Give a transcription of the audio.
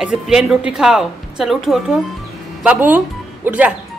ऐसे प्लेन रोटी खाओ। चलो उठो उठो बाबू, उठ जा।